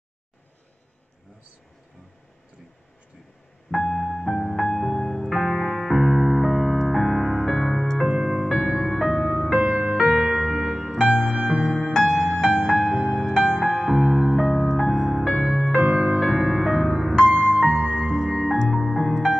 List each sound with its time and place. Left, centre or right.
3.7 s music: centre
5.3 s music: centre
8.1 s music: centre
9.6 s music: right
10.0 s keyboard: centre
11.1 s music: centre
13.7 s music: centre
15.8 s music: right
16.2 s music: centre
17.1 s music: centre
17.6 s music: centre